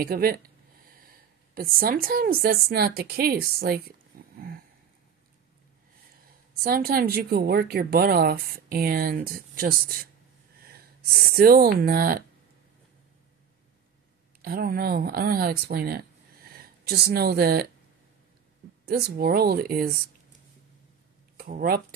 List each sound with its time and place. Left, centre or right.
0.0 s a woman's voice: right
4.1 s a sound: right
6.6 s a woman's voice: right
14.4 s speech: right
18.9 s a woman's voice: right
21.4 s speech: right